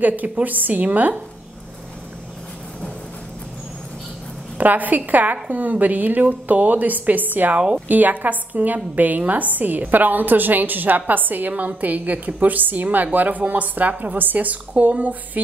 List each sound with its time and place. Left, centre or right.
0.0 s a woman's voice: right
4.6 s a woman's voice: right
7.5 s a woman's voice: right
7.9 s a woman's voice: right